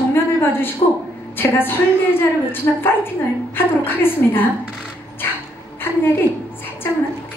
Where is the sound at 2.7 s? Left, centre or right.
Left.